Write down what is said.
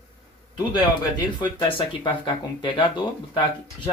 Tudo é obra dele, foi botar isso aqui para ficar como pegador, botar aqui. Já.